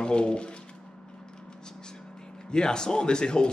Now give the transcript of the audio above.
Hold. 6, 7, 8. Yeah, I saw this. It holds.